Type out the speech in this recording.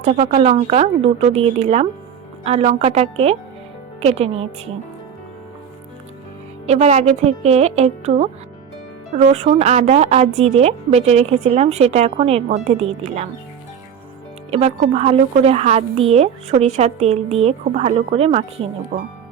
কাঁচা পাকা লঙ্কা দুটো দিয়ে দিলাম, আর লঙ্কাটাকে কেটে নিয়েছি। এবার আগে থেকে একটু রসুন, আদা আর জিরে বেটে রেখেছিলাম, সেটা এখন এর মধ্যে দিয়ে দিলাম। এবার খুব ভালো করে হাত দিয়ে সরিষার তেল দিয়ে খুব ভালো করে মাখিয়ে নেব।